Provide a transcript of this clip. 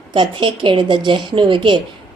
ಕಥೆ ಕೇಳಿದ ಜಹ್ನುವಿಗೆ.